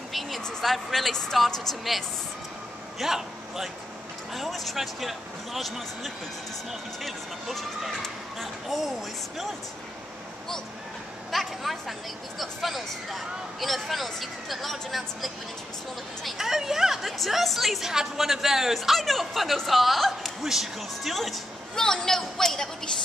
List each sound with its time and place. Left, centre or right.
0.4 s a woman's voice: centre
3.0 s a man's voice: centre
11.3 s a woman's voice: centre
21.7 s a woman's voice: centre